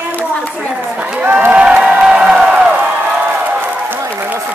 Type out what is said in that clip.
Walker.